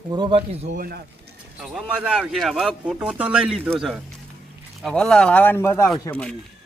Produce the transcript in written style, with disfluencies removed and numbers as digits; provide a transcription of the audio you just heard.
પૂરો બાકી જોવો ના. હવે મજા આવશે. હવે ફોટો તો લઈ લીધો છે, હવે લડાવવાની મજા આવશે મને.